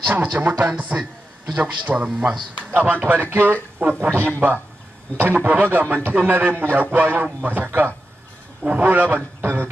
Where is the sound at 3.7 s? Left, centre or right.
Right.